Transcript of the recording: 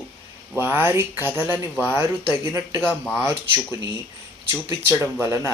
వారి కథలని వారు తగినట్టుగా మార్చుకుని చూపించడం వలన.